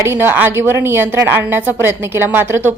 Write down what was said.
गाडीनं आगीवर नियंत्रण आणण्याचा प्रयत्न केला, मात्र तो.